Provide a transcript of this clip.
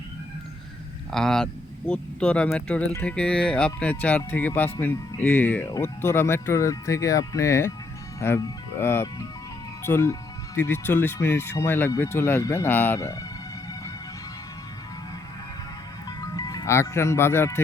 আর Uttara metro rail থেকে আপনি 4 থেকে 5 minute, Uttara metro rail থেকে আপনি 30-40 মিনিট সময় লাগবে, চলে আসবেন। আর আকরান বাজার থেকে।